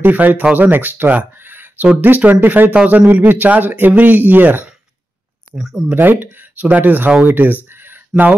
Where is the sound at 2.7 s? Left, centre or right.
Right.